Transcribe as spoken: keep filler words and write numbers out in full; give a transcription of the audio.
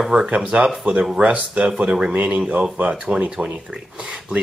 Comes up for the rest, uh, for the remaining of uh, twenty twenty-three. Please.